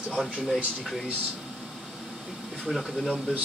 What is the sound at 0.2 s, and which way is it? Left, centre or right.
Speech, centre.